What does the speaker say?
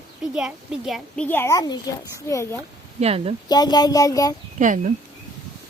Bir gel, bir gel, bir gel anne gel. Şuraya gel. Geldim. Gel gel gel gel. Geldim.